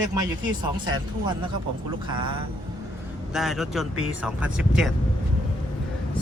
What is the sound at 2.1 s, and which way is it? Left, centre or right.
Speech, centre.